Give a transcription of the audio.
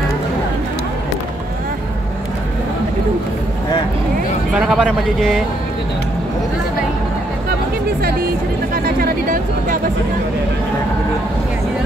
Gimana kabarnya Mbak JJ? Baik. Kak, mungkin bisa diceritakan acara di dalam seperti apa sih, Kak?